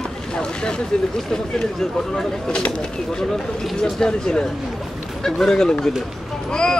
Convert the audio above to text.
বুঝতে পারছেন যে ঘটনাটা, বুঝতে পারছেন না ঘটনাটা তো কিছু জানতে পারছি না, উপরে গেল।